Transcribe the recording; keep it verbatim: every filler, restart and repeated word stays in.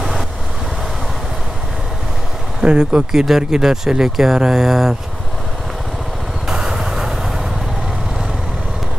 देखो किधर किधर से लेके आ रहा है यार।